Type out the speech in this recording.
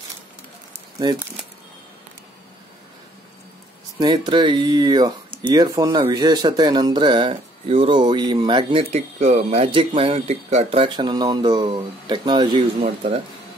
ಸ್ನೇಹಿತರೆ, ಈ ಇಯರ್ಫೋನ್ನ ವಿಶೇಷತೆ ಏನಂದ್ರೆ, ಇವರು ಈ magic magnetic attraction ಅನ್ನೋ ಒಂದು ಟೆಕ್ನಾಲಜಿ ಯೂಸ್ ಮಾಡ್ತಾರೆ.